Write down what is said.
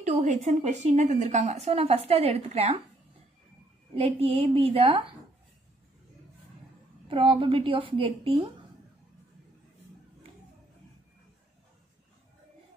Two ஹெட்ஸ்ன்னு question தந்திருக்காங்க. So நான் first அதை எடுத்துக்கிறேன். Let A be the probability of getting